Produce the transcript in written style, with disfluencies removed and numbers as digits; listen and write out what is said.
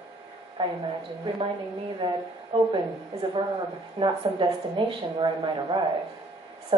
I imagine, reminding me that open is a verb, not some destination where I might arrive. So.